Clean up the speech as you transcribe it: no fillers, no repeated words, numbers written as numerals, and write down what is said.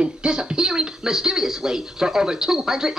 Disappearing mysteriously for over 200.